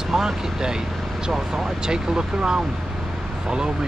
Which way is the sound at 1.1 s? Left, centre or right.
Centre.